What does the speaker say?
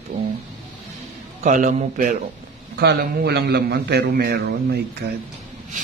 Oh. Kala mo walang laman pero meron. My God.